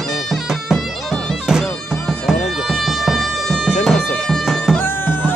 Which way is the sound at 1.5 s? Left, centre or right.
Centre.